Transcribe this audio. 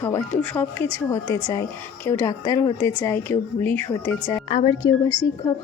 সবাই তো সব কিছু হতে চায়। কেউ ডাক্তার হতে চায়, কেউ পুলিশ হতে চায়, আবার কেউ বা শিক্ষক।